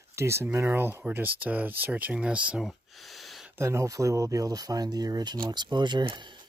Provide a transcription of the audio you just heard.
Decent mineral. We're just searching this, so then hopefully we'll be able to find the original exposure.